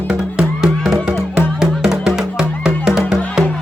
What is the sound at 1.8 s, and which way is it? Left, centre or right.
Music, centre.